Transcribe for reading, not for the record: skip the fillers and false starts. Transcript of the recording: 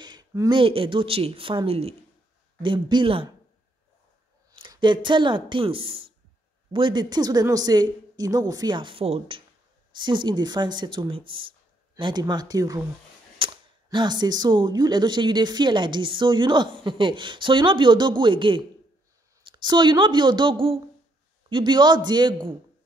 May Edochie family, dem bill am. Dem tell am things wey dem know say e no go fit afford since e dey find settlement. Na the man take run. Now I say, so Yul Edochie, you dey fear like this? So you no be Odogwu again. So you no be Odogwu, you be Odiegu.